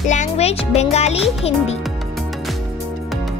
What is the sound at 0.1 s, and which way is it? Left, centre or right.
A child's voice, centre.